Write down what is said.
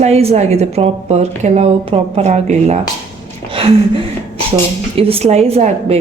Slice ಆಗಿದೆ proper, ಕೆಲವು proper ಆಗಲಿಲ್ಲ. ಸೊ ಇದು ಸ್ಲೈಸ್ ಆಗಬೇಕು.